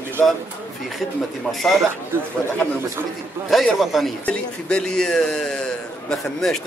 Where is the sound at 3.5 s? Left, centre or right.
Centre.